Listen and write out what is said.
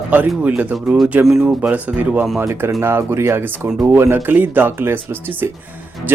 ಅರಿವು ಇಲ್ಲದವರು ಜಮೀನು ಬಳಸದಿರುವ ಮಾಲೀಕರನ್ನ ಗುರಿಯಾಗಿಸಿಕೊಂಡು ನಕಲಿ ದಾಖಲೆ ಸೃಷ್ಟಿಸಿ.